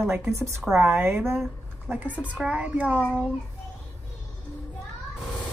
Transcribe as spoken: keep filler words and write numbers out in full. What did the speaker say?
Like and subscribe. Like and subscribe, y'all.